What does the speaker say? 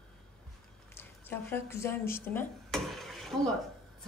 Yaprak güzelmiş değil mi? Valla.